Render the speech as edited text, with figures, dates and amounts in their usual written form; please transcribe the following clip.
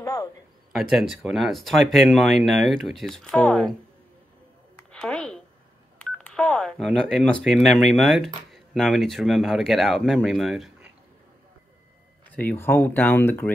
Identical. Now let's type in my node, which is 4, 3, 4. Oh no, it must be in memory mode. Now we need to remember how to get out of memory mode. So you hold down the green.